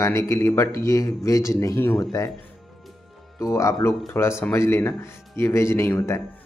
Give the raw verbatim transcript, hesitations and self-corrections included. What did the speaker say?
लगाने के लिए, बट ये वेज नहीं होता है, तो आप लोग थोड़ा समझ लेना, ये वेज नहीं होता है।